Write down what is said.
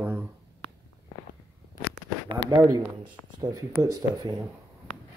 Not dirty ones, stuff you put stuff in.